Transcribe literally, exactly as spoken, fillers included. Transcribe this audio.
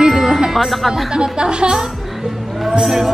왔다 갔다. 왔다 갔다.